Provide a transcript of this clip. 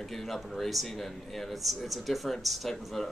Getting up and racing, and it's a different type of